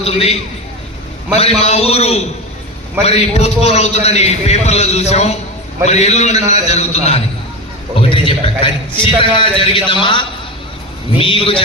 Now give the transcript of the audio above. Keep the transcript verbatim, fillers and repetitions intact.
జరుగుతుంది. మరి మా ఊరు మరి పోస్ట్పోన్ అవుతుందని పేపర్లో చూసాం, మరి ఎల్లుండినా జరుగుతుందా అని. ఒకటే చెప్పా, ఖచ్చితంగా జరిగిందమ్మా మీకు.